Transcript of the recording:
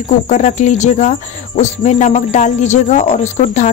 Cooker रख लीजिएगा, उसमें नमक डाल दीजिएगा और उसको ढक।